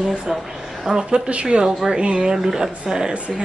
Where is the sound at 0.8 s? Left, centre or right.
Centre.